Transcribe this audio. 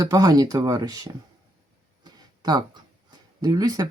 Погані товариші. Так, дивлюся.